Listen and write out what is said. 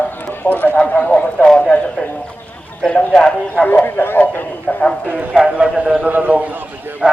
ต้นนะครับทางอบจเนี่ยจะเป็นน้ำยาที่ทำออกจากออร์แกนิกนะครับ คือการเราจะเดินรณรงค์